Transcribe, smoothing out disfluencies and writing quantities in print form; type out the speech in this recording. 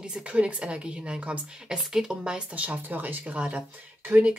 Diese Königsenergie hineinkommst. Es geht um Meisterschaft, höre ich gerade. Könige.